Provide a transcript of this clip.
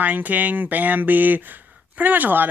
Lion King, Bambi, pretty much a lot